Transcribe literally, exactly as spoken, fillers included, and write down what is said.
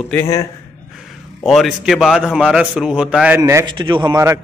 होते हैं। और इसके बाद हमारा शुरू होता है नेक्स्ट जो हमारा।